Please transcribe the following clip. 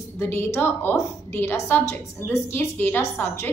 The data of data subjects. In this case, data subject.